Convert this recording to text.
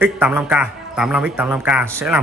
X85K, 85X85K sẽ là.